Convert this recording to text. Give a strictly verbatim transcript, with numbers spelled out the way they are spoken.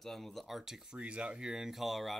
Done with the Arctic freeze out here in Colorado.